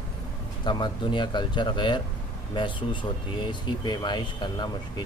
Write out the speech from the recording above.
तमद्दुन या कल्चर गैर महसूस होती है। इसकी पैमाइश करना मुश्किल।